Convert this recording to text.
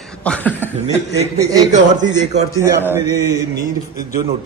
नहीं, एक और चीज आपने ये नहीं जो नोटिस।